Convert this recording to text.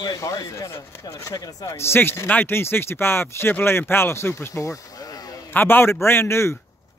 Car is this? Kind of checking us out. You know? 1965 Chevrolet Impala Super Sport. I bought it brand new.